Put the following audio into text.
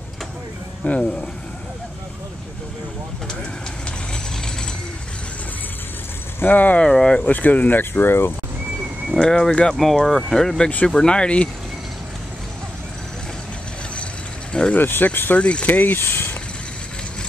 Oh. All right, let's go to the next row. Well, we got more. There's a big Super 90. There's a 630 case.